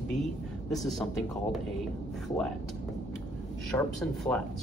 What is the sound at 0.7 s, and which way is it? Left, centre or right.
Speech, centre.